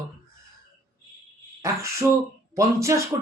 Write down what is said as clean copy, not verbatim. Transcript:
150 কোটি।